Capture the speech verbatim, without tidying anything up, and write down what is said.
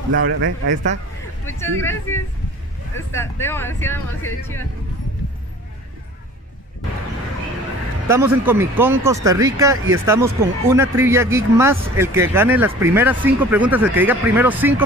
Laura, ve, ahí está. Muchas gracias. Está demasiado, demasiado chida. Estamos en Comic Con Costa Rica y estamos con una trivia geek más. El que gane las primeras cinco preguntas, el que diga primero cinco.